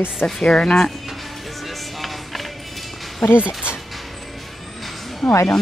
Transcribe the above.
Stuff here or not. Is this, What is it? Oh, I don't